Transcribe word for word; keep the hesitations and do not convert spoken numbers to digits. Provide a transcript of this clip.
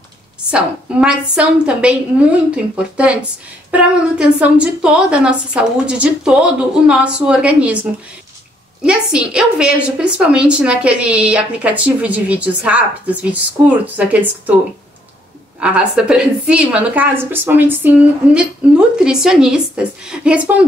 São, mas são também muito importantes para a manutenção de toda a nossa saúde, de todo o nosso organismo. E assim, eu vejo principalmente naquele aplicativo de vídeos rápidos, vídeos curtos, aqueles que tu arrasta pra cima, no caso, principalmente sim, nutricionistas, respondendo.